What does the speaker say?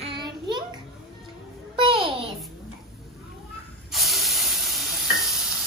Adding paste.